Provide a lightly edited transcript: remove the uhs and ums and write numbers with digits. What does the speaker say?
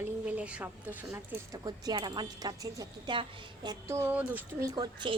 Calling বেলের শব্দ শোনার চেষ্টা করছি, আর আমার কাছে জ্যাকিটা এত দুষ্টুমি করছে।